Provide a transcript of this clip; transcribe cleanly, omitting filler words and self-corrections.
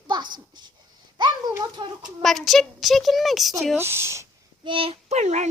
Basmış. Ben bu motoru kullanacağım. Bak çekilmek istiyor. Demiş. Ve.